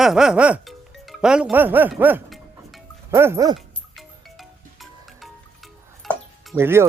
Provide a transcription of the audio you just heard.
มา มา มา มาลูก มา มา มา มา มา ไม่เลี้ยว